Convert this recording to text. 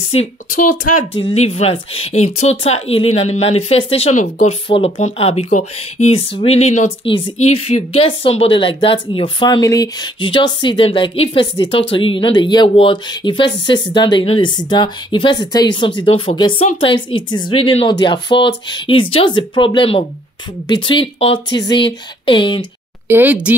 Receive total deliverance in total healing and the manifestation of God fall upon her, because it's really not easy. If you get somebody like that in your family, you just see them like, if person they talk to you, you know they hear word. If person say sit down there, you know they sit down. If person tell you something, don't forget. Sometimes it is really not their fault. It's just the problem of between autism and ADHD.